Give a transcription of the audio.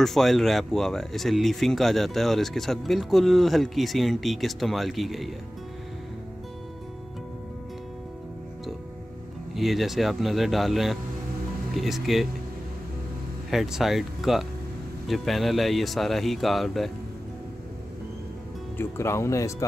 Foil rap हुआ हुआ है, इसे लीफिंग कहा जाता है और इसके साथ बिल्कुल हल्की सी एंटीक इस्तेमाल की गई है। तो ये जैसे आप नज़र डाल रहे हैं कि इसके हेड साइड का जो पैनल है ये सारा ही कार्व्ड है। जो क्राउन है इसका।